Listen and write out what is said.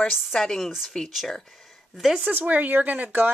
Settings feature. This is where you're going to go